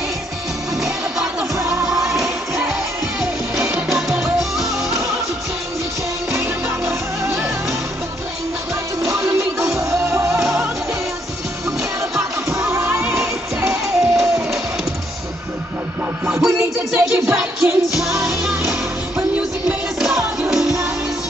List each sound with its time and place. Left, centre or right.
0.7 s music: centre
9.0 s music: centre
9.8 s music: right
12.8 s music: centre
16.4 s music: centre